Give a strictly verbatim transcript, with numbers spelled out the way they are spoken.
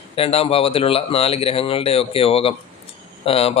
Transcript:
രണ്ടാം ഭാവത്തിലുള്ള നാല് ഗ്രഹങ്ങളുടെയൊക്കെ യോഗം.